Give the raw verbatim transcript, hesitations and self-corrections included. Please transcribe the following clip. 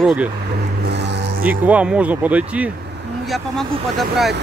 Дороге. И к вам можно подойти. Ну, я помогу подобрать.